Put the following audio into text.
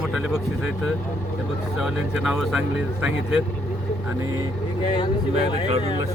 मोठाले बक्षीस आहेत, त्या बक्षिसावाल्यांचे नावं सांगितलेत आणि पुन्हा एकदा खेळाडूंना.